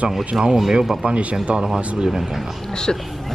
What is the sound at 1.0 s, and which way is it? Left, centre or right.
Speech, right.